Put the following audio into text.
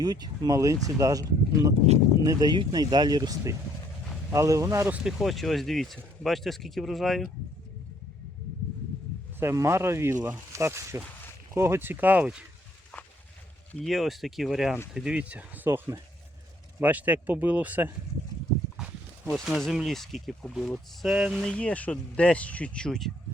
Малинці даже не дають найдалі рости. Але вона рости хоче, ось дивіться. Бачите, скільки врожаю? Це Маравілла. Так що, кого цікавить, є ось такі варіанти. Дивіться, сохне. Бачите, як побило все? Ось на землі скільки побило. Це не є, що десь чуть-чуть.